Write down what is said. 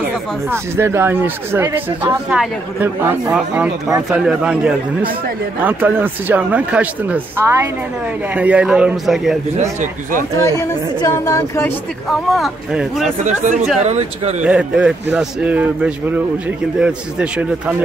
Evet, sizler de aynı kısa Evet, kısaca. Antalya grubu. Hep Antalya'dan geldiniz. Antalya'nın sıcağından kaçtınız. Aynen öyle. Yaylalarımıza geldiniz. Güzel, güzel. Antalya'nın sıcağından kaçtık ama burası da sıcak. Arkadaşlarımı karanlık çıkarıyor. Evet, biraz mecburi o şekilde. Evet, siz de şöyle tanıyalım.